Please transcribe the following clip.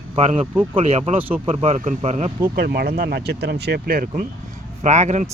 பாருங்கள், பூக்கள் எவ்வளோ சூப்பர்பாக இருக்குன்னு பாருங்கள். பூக்கள் மலர்ந்தால் நட்சத்திரம் ஷேப்லேயே இருக்கும். ஃப்ராக்ரன்ஸ்.